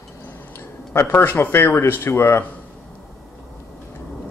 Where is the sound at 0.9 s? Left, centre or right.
Left.